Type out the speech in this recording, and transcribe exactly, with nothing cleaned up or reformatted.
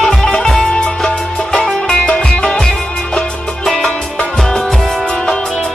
(no speech)